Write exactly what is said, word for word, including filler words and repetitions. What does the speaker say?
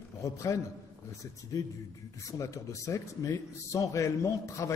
Reprennent cette idée du, du, du fondateur de secte, mais sans réellement travailler.